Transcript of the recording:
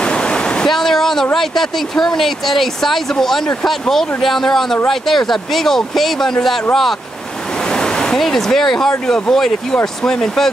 Down there on the right, that thing terminates at a sizable undercut boulder down there on the right. There's a big old cave under that rock. And it is very hard to avoid if you are swimming. Folks,